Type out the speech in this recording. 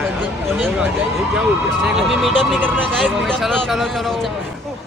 Audience पहुंच जाएगी। क्या हो गया? अभी मीटअप नहीं करना गाइस, चलो चलो चलो।